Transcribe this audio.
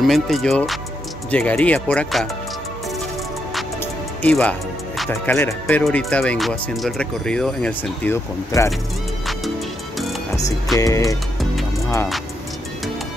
Realmente yo llegaría por acá y bajo estas escaleras, pero ahorita vengo haciendo el recorrido en el sentido contrario. Así que vamos a